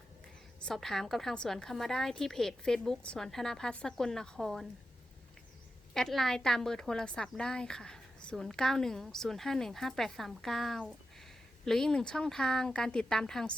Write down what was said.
สอบถามกับทางสวนเข้ามาได้ที่เพจ Facebook สวนธนพัฒน์สกลนคร แอดไลน์ตามเบอร์โทรศัพท์ได้ค่ะ 0910515839 หรืออีกหนึ่งช่องทางการติดตามทาง